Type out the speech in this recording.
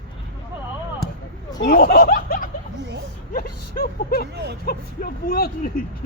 우와! 뭐야? 야, 씨, 뭐야? 야, 뭐야, 둘이.